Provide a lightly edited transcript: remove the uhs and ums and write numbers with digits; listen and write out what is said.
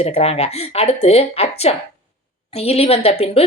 இருக்கிறாங்க. அடுத்து அச்சம். இலி வந்த பின்பு.